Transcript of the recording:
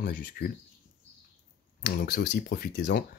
Majuscule. Donc ça aussi, profitez-en.